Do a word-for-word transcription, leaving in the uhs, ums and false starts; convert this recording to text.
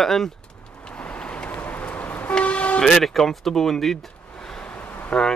In. Very comfortable indeed. And